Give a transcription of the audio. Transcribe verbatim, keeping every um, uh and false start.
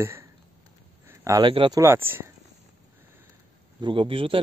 Ale gratulacje. Drugą biżuterię.